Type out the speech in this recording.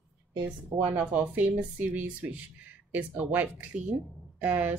Is one of our famous series, which is a wipe clean.